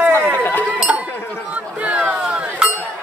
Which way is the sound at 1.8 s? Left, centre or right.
Right.